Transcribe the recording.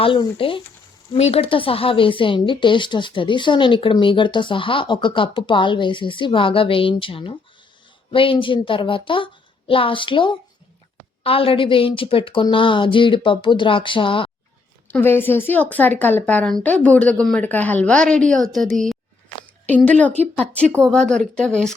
పాలు ఉంటే మీగడతో సహా వేసేయండి, టేస్ట్ వస్తుంది. సో నేను ఇక్కడ మీగడతో సహా ఒక కప్పు పాలు వేసేసి బాగా వేయించాను. వేయించిన తర్వాత లాస్ట్లో ఆల్రెడీ వేయించి పెట్టుకున్న జీడిపప్పు, ద్రాక్ష వేసేసి ఒకసారి కలిపారంటే బూడిద గుమ్మడికాయ హల్వా రెడీ అవుతుంది. ఇందులోకి పచ్చి కోవా దొరికితే.